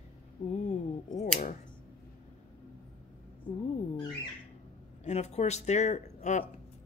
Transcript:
Ooh, or, ooh. And of course they're up.